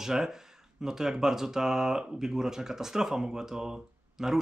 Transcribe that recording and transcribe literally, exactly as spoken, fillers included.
No to jak bardzo ta ubiegłoroczna katastrofa mogła to naruszyć.